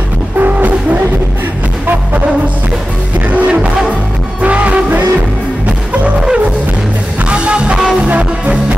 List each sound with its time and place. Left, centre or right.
0.4 s music: right
3.3 s music: right
7.2 s music: right